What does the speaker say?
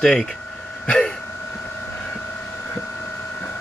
Mistake.